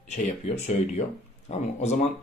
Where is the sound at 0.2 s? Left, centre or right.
Left.